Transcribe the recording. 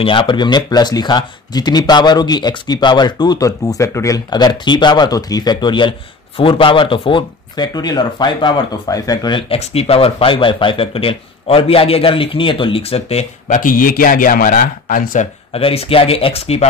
यहाँ पर भी हमने प्लस लिखा, जितनी पावर होगी x की पावर 2 तो 2 फैक्टोरियल, अगर 3 पावर तो 3 फैक्टोरियल, 4 पावर तो 4 फैक्टोरियल और 5 पावर तो 5 फैक्टोरियल, x की power 5 by 5 factorial. और भी आगे अगर लिखनी है तो लिख सकते हैं। बाकी ये क्या आ गया हमारा आंसर। अगर इसके आगे x की पावर